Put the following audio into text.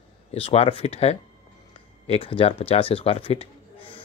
Square feet है, 1050 square feet.